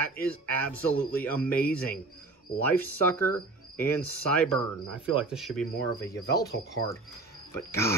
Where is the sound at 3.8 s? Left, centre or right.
Centre.